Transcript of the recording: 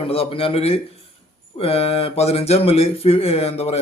അപ്പം ഞാനൊരു 15 ml എന്താ പറയുക.